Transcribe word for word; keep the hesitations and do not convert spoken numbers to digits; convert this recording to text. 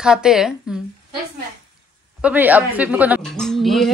खाते हैं। पर मैं अब फिर मेरे को ना ये है।